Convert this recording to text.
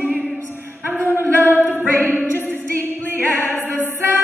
Tears. I'm gonna love the rain just as deeply as the sun.